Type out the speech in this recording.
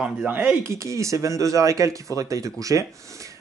En me disant « Hey Kiki, c'est 22h et quelques, il faudrait que tu ailles te coucher ».